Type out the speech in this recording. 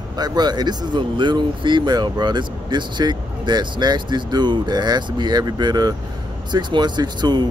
Like, bro, and this is a little female, bro. This chick that snatched this dude that has to be every bit of 6'1", 6'2".